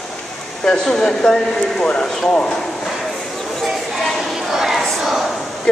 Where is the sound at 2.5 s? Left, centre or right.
Centre.